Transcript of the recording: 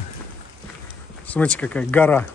Смотрите, какая гора.